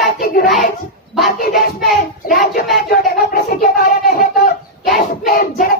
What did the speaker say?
Rights बाकी देश में, राज्य में जो डेमोक्रेसी के बारे में है, तो कश्मीर।